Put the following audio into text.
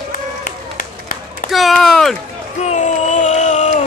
Goal!